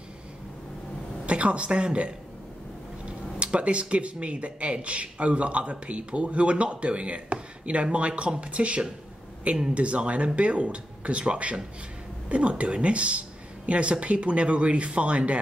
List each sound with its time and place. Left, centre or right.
1.2 s speech: right